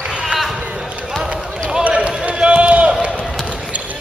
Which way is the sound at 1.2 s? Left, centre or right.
Centre.